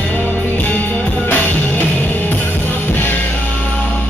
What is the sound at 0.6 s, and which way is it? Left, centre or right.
Music, left.